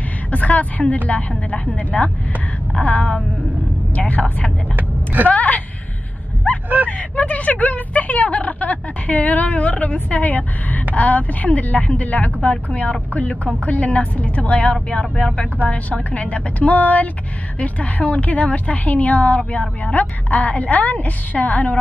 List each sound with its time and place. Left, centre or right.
0.3 s a woman's voice: left
4.7 s vehicle: right
5.3 s a woman's voice: left
6.5 s a sound: left
6.9 s a woman's voice: left